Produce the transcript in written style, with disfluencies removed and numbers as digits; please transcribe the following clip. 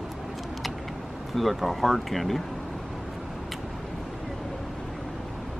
It's like a hard candy.